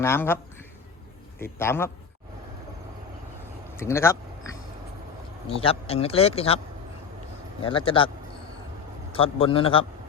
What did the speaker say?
น้ำครับ ติดตามครับ ถึงนะครับ นี่ครับแอ่งเล็กๆนี่ครับ เดี๋ยวเราจะดัก ทอดบนนู้นนะครับ